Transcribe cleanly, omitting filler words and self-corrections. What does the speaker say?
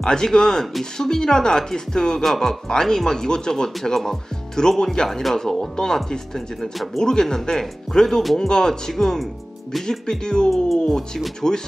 아직은 이 수빈이라는 아티스트가 막 많이 막 이것저것 제가 막 들어본 게 아니라서 어떤 아티스트인지는 잘 모르겠는데, 그래도 뭔가 지금 뮤직비디오 지금 조회수